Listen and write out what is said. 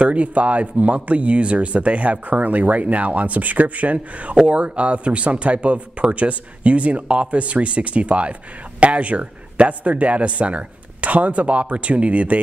35 monthly users that they have currently right now on subscription or through some type of purchase using Office 365. Azure, that's their data center. Tons of opportunity they